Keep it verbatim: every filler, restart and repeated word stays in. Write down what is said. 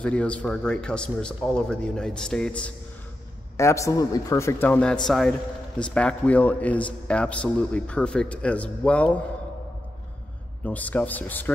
Videos for our great customers all over the United States. Absolutely perfect down that side. This back wheel is absolutely perfect as well. No scuffs or scrapes.